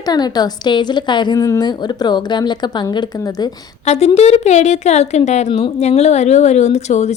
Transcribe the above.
ആണ് കേട്ടോ സ്റ്റേജിൽ കയറി നിന്ന് ഒരു പ്രോഗ്രാമിലൊക്കെ പങ്കെടുക്കുന്നത്. അതിന്റെ ഒരു പേടിയൊക്കെ ആൾക്കുണ്ടായിരുന്നു. ഞങ്ങൾ വരുമോ വരുമോ എന്ന് ചോദിച്ചു.